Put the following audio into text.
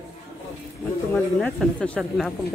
أنتم البنات أنا تنشارك معكم.